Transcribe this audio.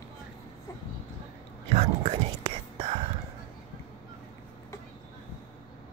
현근이 깼다.